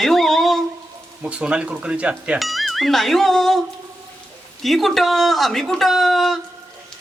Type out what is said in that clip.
नाही हो. मग सोनाली कुलकर्णीची आत्या? नाही हो. ती कुठं, आम्ही कुठं?